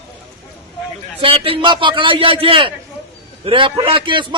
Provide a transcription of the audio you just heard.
સેટિંગમાં પકડાઈ જાય છે રેપના કેસમાં.